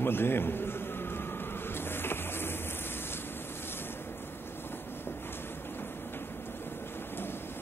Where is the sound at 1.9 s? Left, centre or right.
Left.